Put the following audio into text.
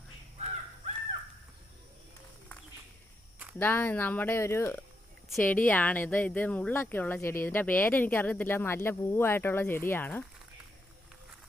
ഇതാ നമ്മുടെ ഒരു ചെടിയാണിത്. ഇത് മുള്ളൊക്കെയുള്ള ചെടി. ഇതിന്റെ പേരെനിക്കറിയത്തില്ല. നല്ല പൂവായിട്ടുള്ള ചെടിയാണ്.